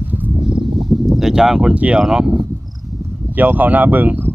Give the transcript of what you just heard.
ได้จ้างคนเกี่ยวเนาะ เกี่ยวข้าวนาบึง